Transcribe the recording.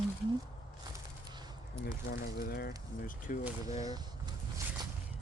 And there's one over there, and there's two over there.